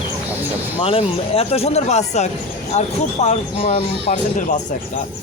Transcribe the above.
আচ্ছা। মানে এত সুন্দর বাচ্চা আর খুব পার্সেন্টের বাচ্চা একটা।